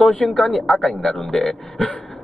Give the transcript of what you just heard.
その瞬間に赤になるんで。